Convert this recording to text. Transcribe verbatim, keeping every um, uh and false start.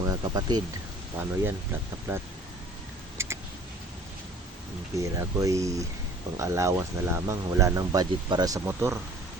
Mga kapatid, paano yan? Flat na flat. Ang pera ko ay pang-allowance na lamang. Wala nang budget para sa motor.